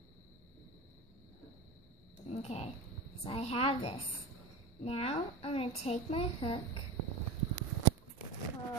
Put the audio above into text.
Okay, so I have this. Now I'm going to take my hook, pull